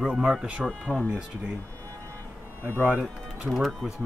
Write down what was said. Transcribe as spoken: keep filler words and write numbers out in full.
Wrote Mark a short poem yesterday. I brought it to work with me.